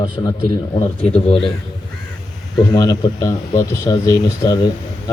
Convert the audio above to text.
ഭാഷണത്തിൽ ഉണർത്തിയതുപോലെ ബഹുമാനപ്പെട്ട ബാദുഷാ സൈൻ ഉസ്താദ്.